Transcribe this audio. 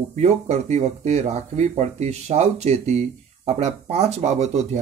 ઉપયોગ કરતી વખતે રાખવી પડતી સાવચેતી, આપણા પાંચ બાબતો ધ્યાન.